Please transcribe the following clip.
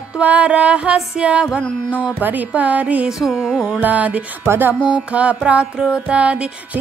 ರಹಸ್ಯವನ್ನು ಪರಿಪರಿಸೂಳಾದಿ ಪದಮುಖ ಪ್ರಾಕೃತದಿ.